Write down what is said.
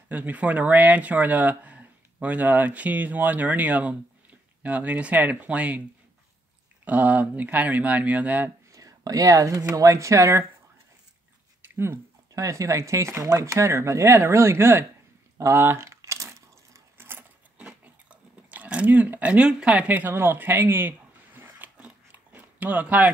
It was before the ranch or the cheese ones or any of them. They just had it plain. They kind of remind me of that. But yeah, this is the white cheddar. Trying to see if I can taste the white cheddar. But yeah, they're really good. I do kind of taste a little tangy, little kind of